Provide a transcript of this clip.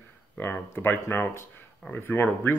The bike mounts. If you want to really